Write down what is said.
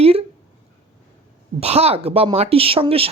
ভাগ বা মাটির সঙ্গে।